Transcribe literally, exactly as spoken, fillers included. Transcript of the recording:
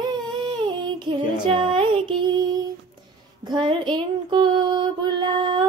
खिल जाएगी। घर इनको बुलाओ।